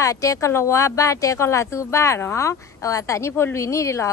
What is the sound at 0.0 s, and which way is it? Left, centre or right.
Speech, centre.